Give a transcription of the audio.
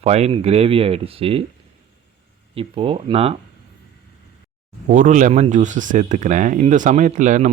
Fine gravy ஆகிடுச்சு. இப்போது நான் ஒரு லெமன் ஜூஸு சேர்த்துக்கிறேன். இந்த சமயத்தில்.